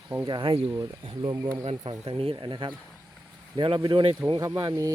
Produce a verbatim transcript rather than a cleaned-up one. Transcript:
คงจะให้อยู่รวมๆกันฝั่งทางนี้นะครับ เดี๋ยวเราไปดูในถุงครับว่ามี